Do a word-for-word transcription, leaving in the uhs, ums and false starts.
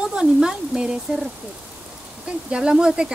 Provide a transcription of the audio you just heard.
Todo animal merece respeto. ¿Okay? Ya hablamos de este caso.